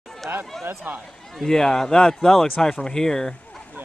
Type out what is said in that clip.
That's high. Yeah, that looks high from here.